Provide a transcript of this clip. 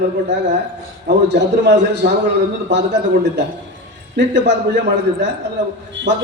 ಬರ್ಕೊಂಡಾಗ ಅವರು ಚಾತುರ್ಮಾಸ ಸ್ವಾಮಿಗಳೊಂದು ಪಾದಕ ತಗೊಂಡಿದ್ದ, ನಿತ್ಯ ಪಾದ ಪೂಜೆ ಮಾಡ್ತಿದ್ದ. ಅದರ.